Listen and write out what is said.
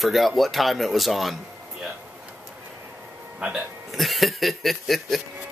Forgot what time it was on. Yeah. My bad.